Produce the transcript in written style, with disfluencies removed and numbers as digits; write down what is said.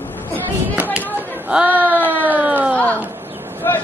Oh.